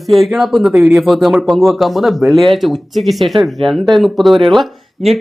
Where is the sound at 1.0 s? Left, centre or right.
Centre.